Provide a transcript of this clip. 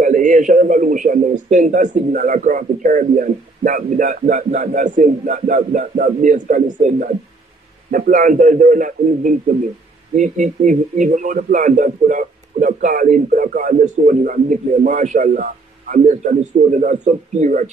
The Haitian Revolution now sent a signal across the Caribbean that basically said that the planters, they were not invincible. Even though the planters could have called the soldiers and declare martial law, and basically the soldiers are superior.